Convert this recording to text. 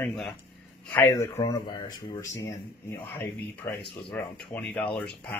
During the height of the coronavirus, we were seeing, you know, HyVee price was around $20 a pound.